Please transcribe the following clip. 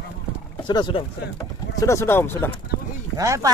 Sudah, sudah, sudah. Sudah, sudah, Om, sudah.